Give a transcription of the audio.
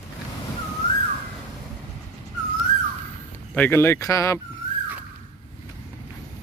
ไปกันเลยครับ